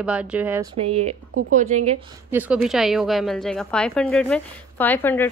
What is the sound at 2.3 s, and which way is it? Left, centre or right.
A woman's voice, centre.